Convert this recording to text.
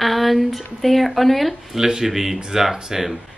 And they are unreal. Literally the exact same.